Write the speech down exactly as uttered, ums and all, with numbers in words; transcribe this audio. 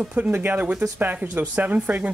Putting together with this package those seven fragrances.